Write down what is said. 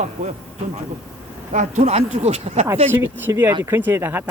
갖고요. 돈 주고. 아, 돈 안 주고. 아, 집이 어디 근처에다 갖다.